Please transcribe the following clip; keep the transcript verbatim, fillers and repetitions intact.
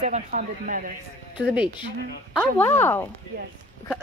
seven hundred meters. To the beach? Mm-hmm. Oh, wow. Yes.